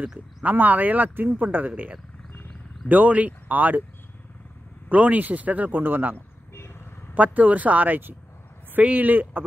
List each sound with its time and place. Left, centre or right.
0.4 s speech: right
2.9 s speech: right
4.8 s speech: right
6.5 s vehicle: left
7.2 s speech: right